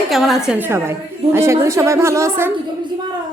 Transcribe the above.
কেমন আছেন সবাই? আশা করি সবাই ভালো আছেন।